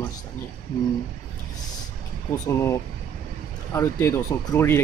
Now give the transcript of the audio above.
ましたね。うん。結構ある程度黒履歴。